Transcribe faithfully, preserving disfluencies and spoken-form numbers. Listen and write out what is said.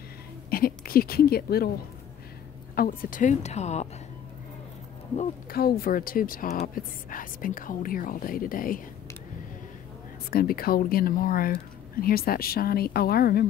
And it, you can get little, oh, it's a tube top. A little cold for a tube top. It's, oh, it's been cold here all day today. It's gonna be cold again tomorrow. And here's that shiny, oh, I remember.